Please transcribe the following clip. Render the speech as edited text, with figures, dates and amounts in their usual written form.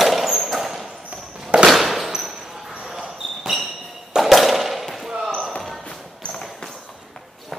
12.